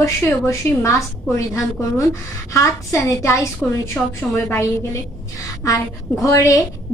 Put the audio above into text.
অবশ্যই অবশ্যই মাস্ক পরিধান করুন, হাত স্যানিটাইজ করুন সব সময় বাইরে গেলে, আর ঘরে।